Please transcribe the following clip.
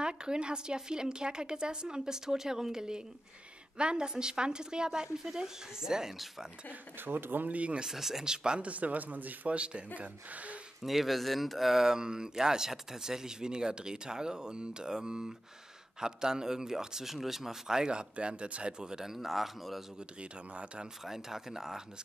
Marc Grün hast du ja viel im Kerker gesessen und bist tot herumgelegen. Waren das entspannte Dreharbeiten für dich? Sehr entspannt. Tot rumliegen ist das Entspannteste, was man sich vorstellen kann. Nee, wir sind, ja, ich hatte tatsächlich weniger Drehtage und habe dann irgendwie auch zwischendurch mal frei gehabt während der Zeit, wo wir dann in Aachen oder so gedreht haben. Man hatte einen freien Tag in Aachen, das